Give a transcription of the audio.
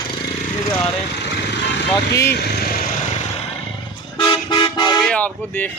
ये जा रहे हैं। बाकी आगे आपको देख।